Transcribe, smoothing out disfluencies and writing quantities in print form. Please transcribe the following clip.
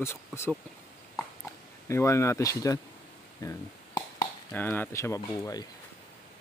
Usok-usok. Iwanan natin siya dyan. Yan. Kaya natin siya mabuhay.